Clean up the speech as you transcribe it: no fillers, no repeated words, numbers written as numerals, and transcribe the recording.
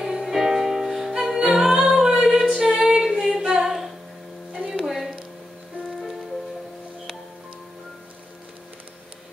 And now will you take me back anyway?